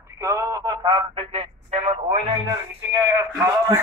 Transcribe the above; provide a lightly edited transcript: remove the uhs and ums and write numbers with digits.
Tabriklayman. O'ynanglar, yutinglar, halol.